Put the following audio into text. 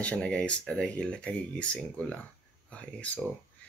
Siya na guys, dahil kagigising ko lang. Okay, so